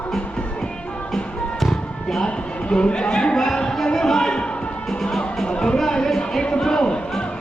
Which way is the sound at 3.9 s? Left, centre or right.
Centre.